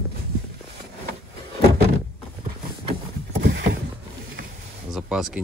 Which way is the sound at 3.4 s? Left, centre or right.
Right.